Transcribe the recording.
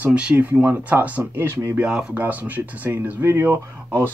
Some shit if you want to talk some ish. Maybe I forgot some shit to say in this video. Also,